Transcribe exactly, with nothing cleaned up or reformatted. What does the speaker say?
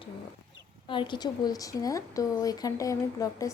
তো আর কিছু বলছি না, তো এখানটায় আমি ব্লগটা।